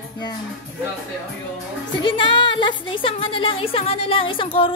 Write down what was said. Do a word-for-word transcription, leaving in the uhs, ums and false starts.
Yan. Sige na, last na isang ano lang, isang ano lang, isang chorus.